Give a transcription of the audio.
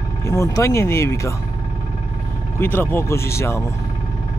In montagna nevica. Qui tra poco ci siamo.